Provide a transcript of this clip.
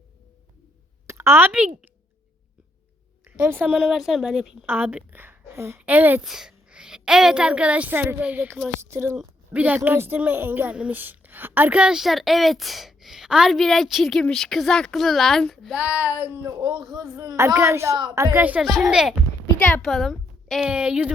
Abi. Hem sen bana versene, ben yapayım. Abi. Evet. Evet arkadaşlar. Şuradan yakınlaştırıl. Bir dakika. Yakınlaştırmayı engellemiş. Arkadaşlar evet. Harbiden çirkinmiş. Kız haklı lan. Ben o kızın Arkadaşlar şimdi bir daha yapalım. Yüzüm.